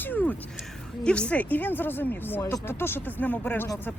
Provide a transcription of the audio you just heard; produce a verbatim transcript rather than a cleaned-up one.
Чуть. І все, і він зрозумів все. Можна. Тобто, то, що ти з ним обережно Можна. це.